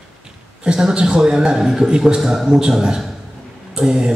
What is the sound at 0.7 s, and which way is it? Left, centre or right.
A man's voice, centre.